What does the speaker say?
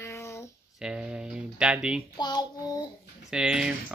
Say daddy. Daddy. Say.